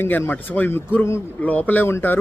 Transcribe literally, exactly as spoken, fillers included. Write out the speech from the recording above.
అనమాట. సో ఈ ముగ్గురు లోపలే ఉంటారు.